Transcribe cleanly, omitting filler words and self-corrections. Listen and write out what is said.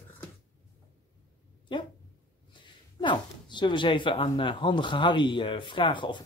Ja? Nou, zullen we eens even aan handige Harry vragen of